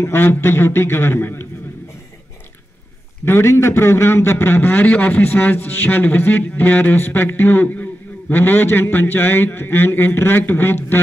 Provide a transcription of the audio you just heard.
Of the UT government. During the program, the Prabhari officers shall visit their respective village and panchayat and interact with the